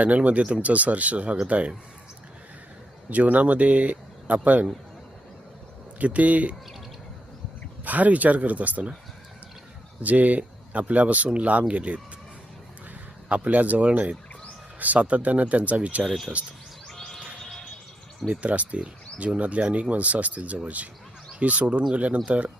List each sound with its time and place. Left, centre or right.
0.0 s speech: right
3.1 s speech: right
6.0 s speech: right
7.9 s speech: right
10.0 s speech: right
13.2 s speech: right
16.9 s bird: centre
18.3 s speech: right